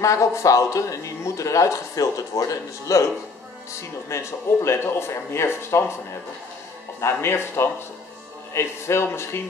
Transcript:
Maak ook fouten en die moeten eruit gefilterd worden. En het is leuk te zien of mensen opletten of er meer verstand van hebben. Of nou, meer verstand, evenveel misschien.